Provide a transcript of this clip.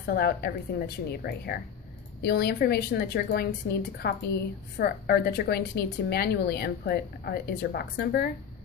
Fill out everything that you need right here. The only information that you're going to need to copy for, or that you're going to need to manually input, is your box number.